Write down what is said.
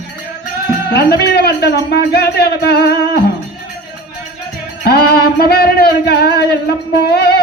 లండ మీద పడ్డదమ్మ దేవత. ఆ అమ్మవారి రేణుక ఎల్లమ్మో.